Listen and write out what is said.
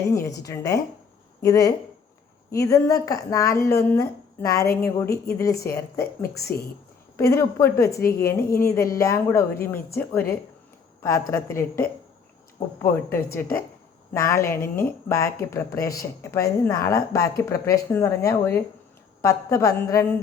അരിഞ്ഞ് വെച്ചിട്ടുണ്ട്. ഇതിന്ന് 1/4 നാരങ്ങ കൂടി ഇതിൽ ചേർത്ത് മിക്സ് ചെയ്യും. അപ്പോൾ ഇതിൽ ഉപ്പിട്ട് വെച്ചിരിക്കുകയാണ്. ഇനി ഇതെല്ലാം കൂടെ ഒരുമിച്ച് ഒരു പാത്രത്തിലിട്ട് ഉപ്പ് ഇട്ട് വെച്ചിട്ട് നാളെയാണ് ഇനി ബാക്കി പ്രിപ്പറേഷൻ. അപ്പോൾ ഇതിന് നാളെ ബാക്കി പ്രിപ്പറേഷൻ എന്ന് പറഞ്ഞാൽ ഒരു 10-12.